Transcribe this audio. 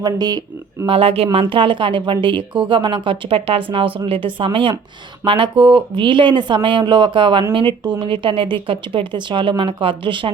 అలాగే మంత్రాలు కానివ్వండి, ఎక్కువగా మనం ఖర్చు పెట్టాల్సిన అవసరం లేదు. సమయం మనకు వీలైన సమయంలో ఒక 1 మినిట్ 2 మినిట్ అనేది ఖర్చు పెడితే చాలు, మనకు అదృష్టాన్ని.